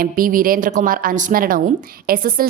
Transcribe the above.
MP Veerendrakumar അനുസ്മരണവും SSL.